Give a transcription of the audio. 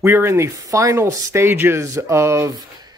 We are in the final stages of